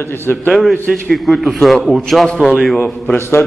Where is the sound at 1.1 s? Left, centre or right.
Centre.